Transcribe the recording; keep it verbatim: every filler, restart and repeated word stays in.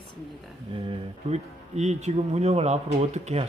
있습니다. 예. 그, 이 지금 운영을 앞으로 어떻게